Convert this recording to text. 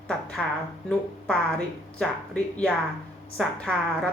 tathānupāricariyā sadā.